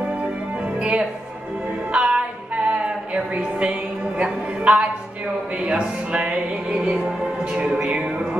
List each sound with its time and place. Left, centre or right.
0.7 s music: right
1.9 s singing: right
3.3 s music: right